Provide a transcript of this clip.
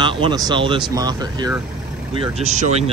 Not want to sell this Moffett here. We are just showing